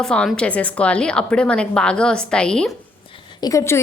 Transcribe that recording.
Form చేసేసుకోవాలి, అప్పుడే మనకి బాగా వస్తాయి. ఇక్కడ.